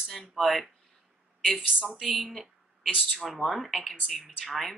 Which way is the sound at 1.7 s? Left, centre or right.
Centre.